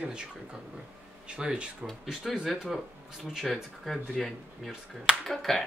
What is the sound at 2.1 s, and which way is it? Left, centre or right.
Speech, centre.